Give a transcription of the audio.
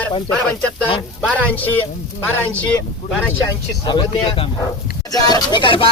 1275, 1280, 1280, 1280 सर्वज्ञ. हजार एक.